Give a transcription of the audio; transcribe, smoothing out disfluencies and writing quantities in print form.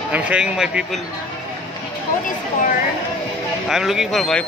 I'm showing my people. Phone is for? I'm looking for Wi.